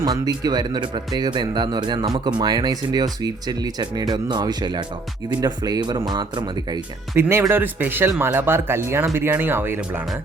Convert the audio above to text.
മന്തിക്ക് വരുന്നൊരു പ്രത്യേകത എന്താന്ന് പറഞ്ഞാൽ നമുക്ക് മയണൈസിന്റെയോ സ്വീറ്റ് ചില്ലി ചട്നിയുടെയോ ഒന്നും ആവശ്യമില്ല കേട്ടോ. ഇതിന്റെ ഫ്ലേവർ മാത്രം മതി കഴിക്കാൻ. പിന്നെ ഇവിടെ ഒരു സ്പെഷ്യൽ മലബാർ കല്യാണ ബിരിയാണിയും അവൈലബിൾ ആണ്.